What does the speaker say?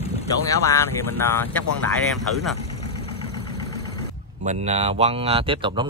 Chỗ ngã ba thì mình chắc quăng đại em thử nè. Mình quăng tiếp tục đống.